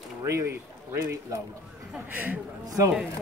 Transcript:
Really, really loud. So.